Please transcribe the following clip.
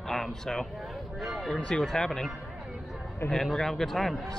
So we're gonna see what's happening, and we're gonna have a good time.